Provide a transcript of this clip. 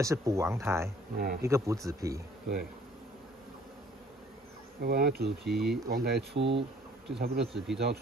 是补王台，一个补紫皮。对，要不然紫皮王台粗，就差不多紫皮超。